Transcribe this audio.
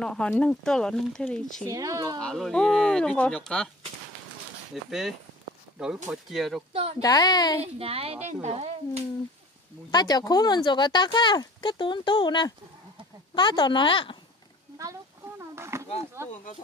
Họ nâng tôi là nâng thế thì chỉ. Ô, đúng rồi. Đấy. Đấy, ta cho khu mình rồi cái ta cái tuấn tu nè. Cá tao nói á.